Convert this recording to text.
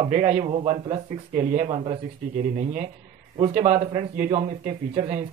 Update आई है वो OnePlus 6 के लिए है, OnePlus 6T के लिए नहीं है। उसके बाद फ्रेंड्स ये जो हम इसके फीचर्स हैं।